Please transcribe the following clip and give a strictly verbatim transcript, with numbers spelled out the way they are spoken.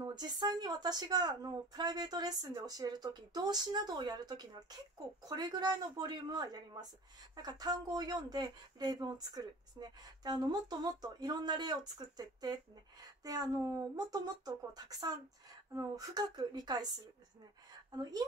実際に私があのプライベートレッスンで教えるとき、動詞などをやるときには、結構これぐらいのボリュームはやります。なんか単語を読んで例文を作るですね。で、あのもっともっといろんな例を作ってってね。で、あのもっともっとこうたくさんあの深く理解するですね。あの意